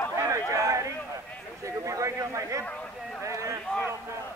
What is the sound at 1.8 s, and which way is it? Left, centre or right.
Speech, right.